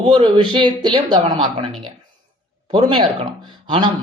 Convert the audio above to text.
ஒவ்வொரு விஷயத்திலையும் கவனமாக இருக்கணும், நீங்கள் பொறுமையாக இருக்கணும். ஆனால்